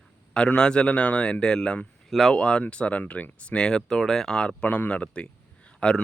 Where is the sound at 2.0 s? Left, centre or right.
Centre.